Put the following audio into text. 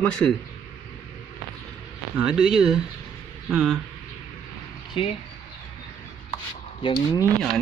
Masa. Ha, ada je. Ha. Okey. Yang ni, ha,